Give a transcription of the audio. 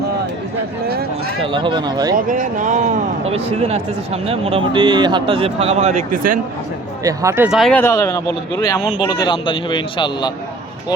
মাশাআল্লাহ, হবে না ভাই? হবে না। তবে সিজন আসতেছে সামনে, মোটামুটি এই হাটটা যে ফাঁকা ফাঁকা দেখতেছেন, এই হাটে জায়গা দেওয়া যাবে না বলদ গরুর, এমন বলদের আমদানি হবে ইনশাআল্লাহ।